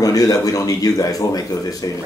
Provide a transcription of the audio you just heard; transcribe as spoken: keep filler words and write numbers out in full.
Gonna do that, we don't need you guys, we'll make those decisions.